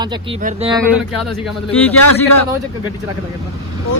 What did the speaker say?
چکی پھردے آں گے۔ میں تینوں کہیا تاں سیگا مطلب۔ کی کہیا سیگا؟ اوہ گڈی چ رکھ لاں گے آپاں۔